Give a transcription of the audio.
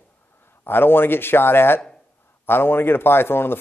I don't want to get shot at. I don't want to get a pie thrown in the